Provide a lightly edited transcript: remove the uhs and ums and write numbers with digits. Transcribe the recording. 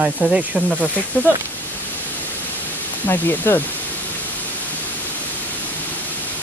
So that shouldn't have affected it. Maybe it did.